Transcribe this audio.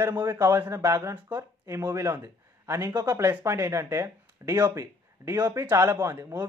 Movie కావాల్సిన background score ఈ మూవీలో ఉంది. అండ్ ఇంకొక ప్లస్ పాయింట్ ఏంటంటే డిఓపి చాలా బాగుంది. మూవీ.